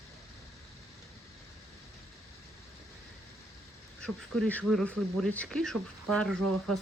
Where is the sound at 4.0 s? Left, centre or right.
Centre.